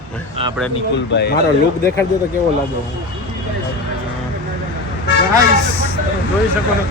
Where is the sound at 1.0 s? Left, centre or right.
Left.